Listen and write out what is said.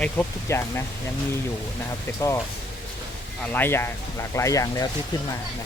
ไม่ครบทุกอย่างนะยังมีอยู่นะครับ แต่ก็ หลายอย่างหลากหลายอย่างแล้วที่ขึ้นมานะ